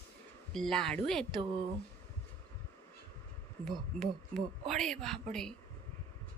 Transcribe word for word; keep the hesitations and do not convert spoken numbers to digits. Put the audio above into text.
लाडू येतो. भ भ भ, अरे बापरे.